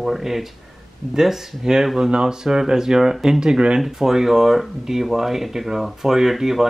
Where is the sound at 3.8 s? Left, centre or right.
Centre.